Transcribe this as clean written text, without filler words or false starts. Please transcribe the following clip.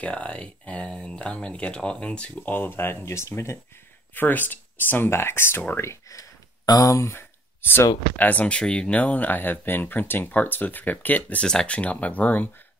guy, and I'm going to get into all of that in just a minute. First, some backstory. So, as I'm sure you've known, I have been printing parts for the 3UP kit. This is actually not my room.